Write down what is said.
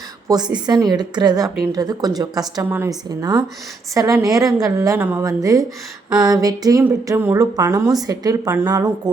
Position எடுக்கிறது அப்படின்றது கொஞ்சம் கஷ்டமான விஷயந்தான். சில நேரங்களில் நம்ம வந்து வெற்றியும் பெற்று முழு பணமும் செட்டில் பண்ணாலும்.